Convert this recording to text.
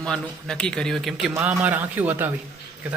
જમવાનું નક્કી કર્યું, કેમ કે માં અમારા આંખ્યું બતાવી કે.